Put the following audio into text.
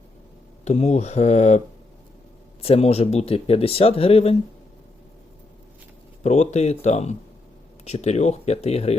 Тому це може бути 50 гривень проти там 4-5 гривень.